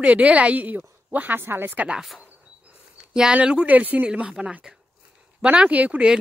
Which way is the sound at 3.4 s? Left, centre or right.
Centre.